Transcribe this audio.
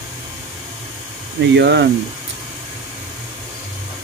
Ayan.